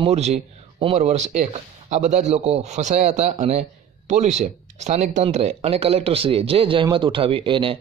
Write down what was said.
મુરજી, ઉંમર વર્ષ 1. આ બધા જ લોકો ફસાયા હતા અને પોલીસે, સ્થાનિક તંત્રે અને કલેક્ટરશ્રીએ જે જહેમત ઉઠાવી એને.